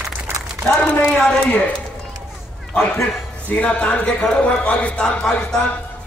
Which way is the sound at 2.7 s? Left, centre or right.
Centre.